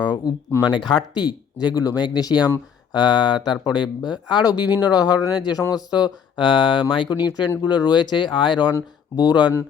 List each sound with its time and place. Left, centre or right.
0.0 s speech: left
2.9 s speech: left
4.8 s speech: left
6.9 s speech: left
9.1 s speech: left